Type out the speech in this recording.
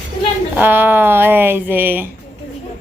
ও এই যে।